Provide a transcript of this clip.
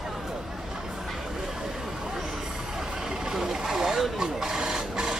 110。